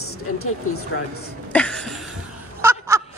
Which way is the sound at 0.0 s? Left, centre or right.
Left.